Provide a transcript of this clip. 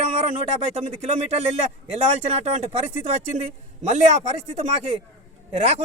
వరకు 159 కిలోమీటర్లు వెళ్ళవలసినటువంటి పరిస్థితి వచ్చింది. మళ్ళీ ఆ పరిస్థితి మాకు రాకుండా.